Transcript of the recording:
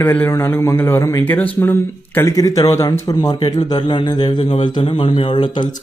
2024 మంగళవారం. ఇంకే రోజు మనం కలికిరి తర్వాత అనంతపూర్ మార్కెట్లో ధరలు అనేది ఏ విధంగా వెళ్తున్నాయి మనం ఎవరో తెలుసు.